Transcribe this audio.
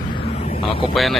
Vamos acompanhando.